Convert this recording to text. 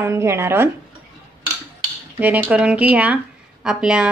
लावून घेणार आहोत, जेणेकरून की ह्या आपल्या.